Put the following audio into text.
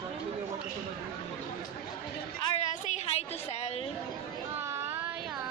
Ara, say hi to Sel. Hi.